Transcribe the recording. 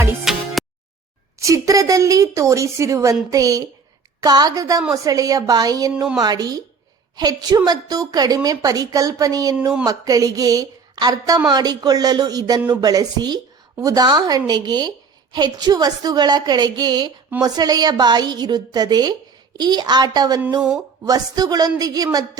ಮಾಡಿಸಿ. ಚಿತ್ರದಲ್ಲಿ ತೋರಿಸಿರುವಂತೆ ಕಾಗದ ಮೊಸಳೆಯ ಬಾಯಿಯನ್ನು ಮಾಡಿ. ಹೆಚ್ಚು ಮತ್ತು ಕಡಿಮೆ ಪರಿಕಲ್ಪನೆಯನ್ನು ಮಕ್ಕಳಿಗೆ ಅರ್ಥ ಮಾಡಿಕೊಳ್ಳಲು ಇದನ್ನು ಬಳಸಿ. ಉದಾಹರಣೆಗೆ, ಹೆಚ್ಚು ವಸ್ತುಗಳ ಕಡೆಗೆ ಮೊಸಳೆಯ ಬಾಯಿ ಇರುತ್ತದೆ. ಈ ಆಟವನ್ನು ವಸ್ತುಗಳೊಂದಿಗೆ ಮತ್ತು.